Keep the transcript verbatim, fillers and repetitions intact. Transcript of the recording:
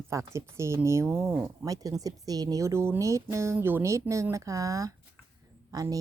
ฝักสิบสี่นิ้ว ไม่ถึงสิบสี่นิ้วดูนิดนึง อยู่นิดนึงนะคะ อันนี้